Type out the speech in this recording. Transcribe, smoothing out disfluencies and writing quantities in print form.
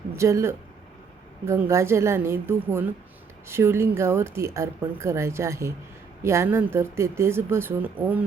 जल गंगाजलाने धुवून शिवलिंगावरती अर्पण करायचे आहे. यानंतर तेथेच बसून ओम.